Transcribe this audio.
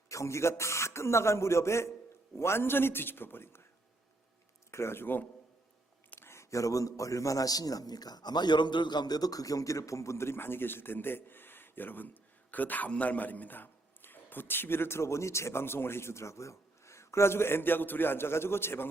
경기가 다 끝나갈 무렵에 완전히 뒤집혀 버린 거예요. 그래가지고 여러분, 얼마나 신이 납니까? 아마 여러분들 가운데도 그 경기를 본 분들이 많이 계실 텐데 여러분, 그 다음날 말입니다. TV를 틀어보니 재방송을 해주더라고요. 그래가지고 앤디하고 둘이 앉아가지고 재방송.